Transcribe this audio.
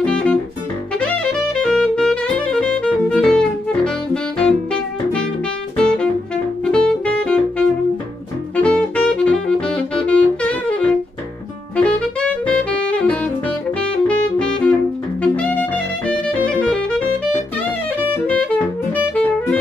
(no speech)